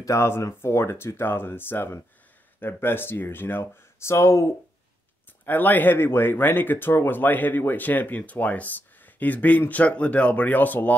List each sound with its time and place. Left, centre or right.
0.0 s speech: left
5.4 s speech: left